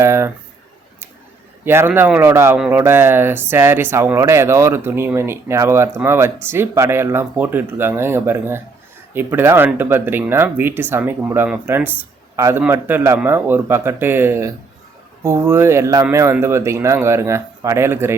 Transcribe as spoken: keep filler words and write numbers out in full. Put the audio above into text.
இறந்தவங்களோட அவங்களோட சாரீஸ், அவங்களோட ஏதோ ஒரு துணிமணி ஞாபகார்த்தமாக வச்சு படையெல்லாம் போட்டுக்கிட்டு இருக்காங்க. இங்கே பாருங்கள், இப்படி தான் வந்துட்டு பார்த்துட்டிங்கன்னா வீட்டு சாமி கும்பிடுவாங்க ஃப்ரெண்ட்ஸ். அது மட்டும் இல்லாமல் ஒரு பக்கெட்டு பூவு எல்லாமே வந்து பார்த்திங்கன்னா அங்கே பாருங்க படையலுக்கு.